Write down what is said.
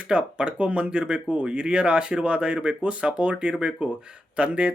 ಪಡ್ಕೊಂಬಂದಿರಬೇಕು, ಹಿರಿಯರ ಆಶೀರ್ವಾದ ಇರಬೇಕು, ಸಪೋರ್ಟ್ ಇರಬೇಕು, ತಂದೆ.